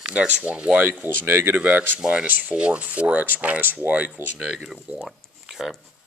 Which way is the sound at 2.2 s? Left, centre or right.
Right.